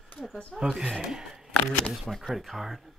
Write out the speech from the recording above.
Okay, here is my credit card.